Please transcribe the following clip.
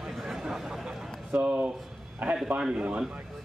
So I had to buy me one.